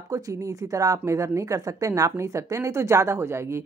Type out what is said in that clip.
आपको चीनी इसी तरह आप मेज़र नहीं कर सकते, नाप नहीं सकते, नहीं तो ज़्यादा हो जाएगी।